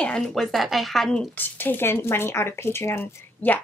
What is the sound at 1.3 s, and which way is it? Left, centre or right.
Speech, left.